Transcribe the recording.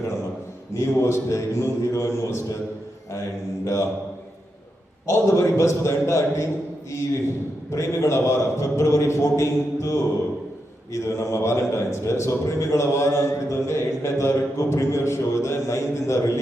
ನೀವು ಅಷ್ಟೇ, ಇನ್ನೊಂದು ಹೀರೋಯಿನ್ನು ಅಷ್ಟೇ. And all the very best for the entire team. ಈ ಪ್ರೇಮಿಗಳ ವಾರ, ಫೆಬ್ರವರಿ 14 ಇದು ನಮ್ಮ Valentine's day. So ಪ್ರೇಮಿಗಳ ವಾರ ಅಂತಿದ್ದಂಗೆ 8ನೇ ತಾರೀಕು ಪ್ರೀಮಿಯರ್ ಶೋ ಇದೆ, 9th ಇಂದ ರಿಲೀಸ್.